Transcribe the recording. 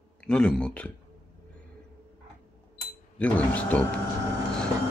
Ноль эмоций. Делаем стоп.